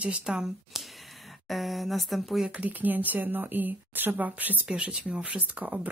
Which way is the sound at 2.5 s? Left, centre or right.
Right.